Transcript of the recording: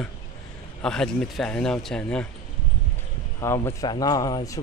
ها واحد المدفع هنا وتانا، ها مدفع نار. شوف.